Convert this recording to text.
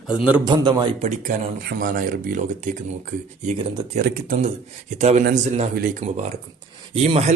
അത് നിർബന്ധമായി പഠിക്കാനാണ് റഹ്മാനായ റബ്ബി ലോകത്തേക്ക് നമുക്ക് ഈ ഗ്രന്ഥത്തെ ഇറക്കി തന്നത്. കിതാബുൻ അൻസൽനാഹു ഇലൈക്കും മുബാറക്കും. ഈ മഹൽ.